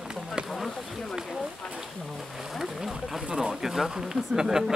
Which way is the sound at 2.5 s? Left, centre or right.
Centre.